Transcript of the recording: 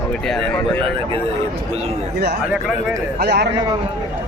1.60. ఇదా? అది 6.